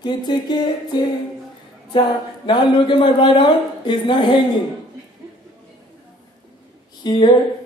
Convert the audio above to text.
Ta. Now look at my right arm, it's not hanging. Here.